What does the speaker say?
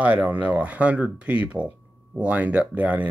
I don't know, 100 people lined up down in.